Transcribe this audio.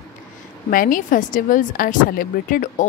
Many festivals are celebrated